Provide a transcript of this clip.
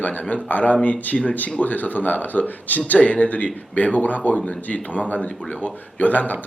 가냐면 아람이 진을 친 곳에서 더 나아가서 진짜 얘네들이 매복을 하고 있는지 도망갔는지 보려고 요단강.